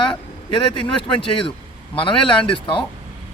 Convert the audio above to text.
ఏదైతే ఇన్వెస్ట్మెంట్ చేయదు, మనమే ల్యాండ్ ఇస్తాం.